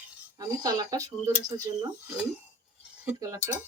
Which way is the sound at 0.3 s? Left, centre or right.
Centre.